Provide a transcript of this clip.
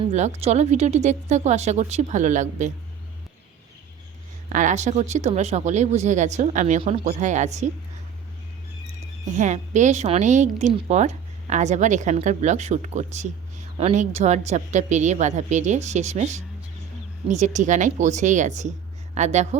Blog. চলো ভিডিওটি দেখতে থাকো, আশা করছি ভালো লাগবে। আর আশা করছি তোমরা সকলেই বুঝে গেছো আমি এখন কোথায় আছি। হ্যাঁ, বেশ অনেক দিন পর আজ আবার এখানকার ব্লগ শ্যুট করছি। অনেক ঝড় ঝাপটা পেরিয়ে, বাধা পেরিয়ে শেষমেশ নিজের ঠিকানায় পৌঁছেই গেছি। আর দেখো।